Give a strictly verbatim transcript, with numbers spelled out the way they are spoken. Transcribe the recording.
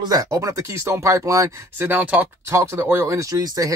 As that. Open up the Keystone Pipeline, sit down, talk, talk to the oil industry, say, hey,